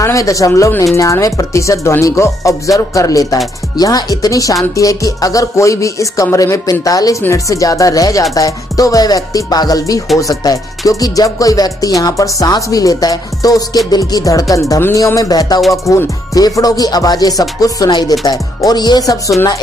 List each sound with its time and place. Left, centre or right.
0.0 s speech: left
3.7 s music: left
17.8 s speech: left
18.2 s music: left